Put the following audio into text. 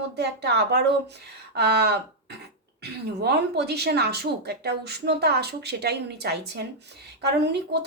মধ্যে একটা আবারও ওয়ার্ম পজিশন আসুক, একটা উষ্ণতা আসুক, সেটাই উনি চাইছেন। কারণ উনি কোথাও